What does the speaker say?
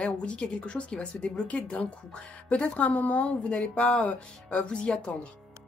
On vous dit qu'il y a quelque chose qui va se débloquer d'un coup. Peut-être à un moment où vous n'allez pas vous y attendre.